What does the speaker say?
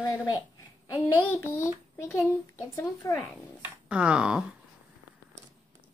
A little bit. And maybe we can get some friends. Oh.